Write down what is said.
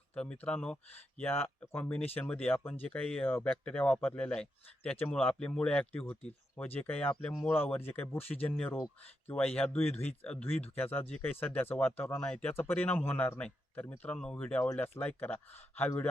तर मित्रांनो, या कॉम्बिनेशनमध्ये आपण जे काही बॅक्टेरिया वापरलेला आहे त्याच्यामुळं आपले मुळे ॲक्टिव्ह होतील व जे काही आपल्या मुळावर जे काही बुरशीजन्य रोग किंवा ह्या धुई धुक्याचा जे काही सध्याचं वातावरण आहे त्याचा परिणाम होणार नाही. तर मित्रांनो, व्हिडिओ आवडल्यास लाईक करा. हा व्हिडिओ.